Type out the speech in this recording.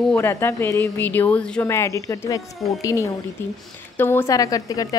हो रहा था, मेरे वीडियोस जो मैं एडिट करती हूँ एक्सपोर्ट ही नहीं हो रही थी, तो वो सारा करते करते।